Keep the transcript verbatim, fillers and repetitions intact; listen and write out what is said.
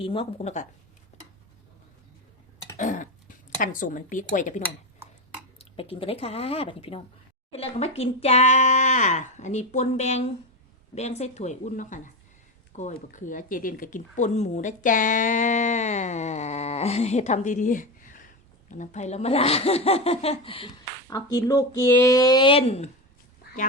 งัวขมๆแล้วก็ ขันสมมันปีกล้วยจ้ะพี่น้อง ไปกินกันเลยค่ะแบบนี้พี่น้องเสร็จแล้วก็มากินจ้า อันนี้ป่นแบง แบงใส่ถ้วยอุ่นเนาะค่ะนะ ก้อยบะเขือเจเดนก็กินป่นหมูนะจ้า ทำดีๆน้ำไผ่แล้วมาละ เอากินลูกกิน